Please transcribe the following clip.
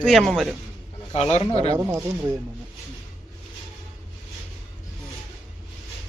3 mm വരും. കളറിന് colour മാത്രം 3 mm.